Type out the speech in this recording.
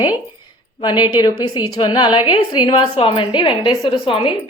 180 rupees each one. అలాగే శ్రీనివాస స్వామి అండి, వెంకటేశ్వర స్వామి.